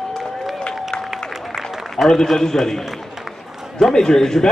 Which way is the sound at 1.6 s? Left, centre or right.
Centre.